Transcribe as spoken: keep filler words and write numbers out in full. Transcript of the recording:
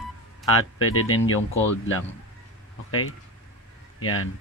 Hot, pwede din yung cold lang. Okay? Yan.